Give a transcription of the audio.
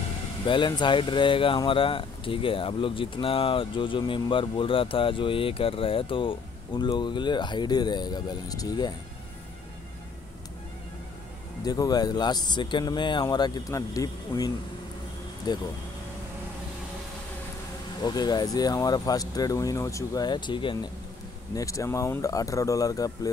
Balance hide रहेगा हमारा, ठीक है। आप लोग जितना जो जो मेंबर बोल रहा था, जो ये कर रहा है, तो उन लोगों के लिए हाइड ही रहेगा बैलेंस, ठीक है। देखो guys last second में हमारा कितना डीप विन, देखो। ओके गाइस ये हमारा first trade win हो चुका है, ठीक है। Next amount $18 का प्लेस।